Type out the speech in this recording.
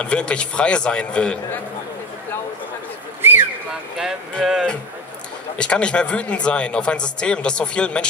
Wirklich frei sein will. Ich kann nicht mehr wütend sein auf ein System, das so vielen Menschen